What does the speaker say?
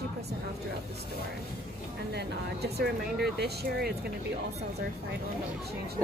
50% off throughout the store. And then just a reminder, this year it's going to be all sales are final, no exchange.